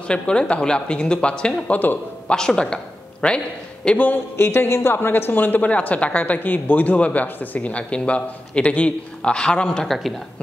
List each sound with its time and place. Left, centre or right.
0.1 s a man's voice: centre
1.7 s a man's voice: left
2.2 s a man's voice: centre
4.4 s a man's voice: left; by 9.9 s centre